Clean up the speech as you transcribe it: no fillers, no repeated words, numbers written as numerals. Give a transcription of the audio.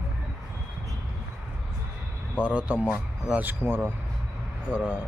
ಪಾರ್ವತಮ್ಮ ರಾಜ್ಕುಮಾರ್ ಅವರ.